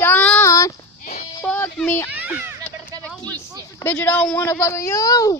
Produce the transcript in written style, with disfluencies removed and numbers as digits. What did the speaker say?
John. Fuck me. Bitch, I don't wanna fuck with you.